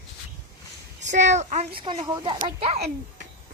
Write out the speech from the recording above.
So I'm just going to hold that like that and.